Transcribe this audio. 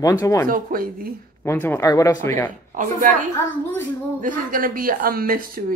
1-1. So crazy. 1-1. All right, what else do we got? Are we ready? I'm losing. This is going to be a mystery.